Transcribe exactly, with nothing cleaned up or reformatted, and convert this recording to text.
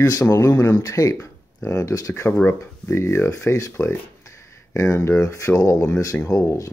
Use some aluminum tape uh, just to cover up the uh, faceplate and uh, fill all the missing holes.